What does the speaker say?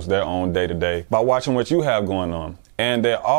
Their own day-to-day by watching what you have going on. And they're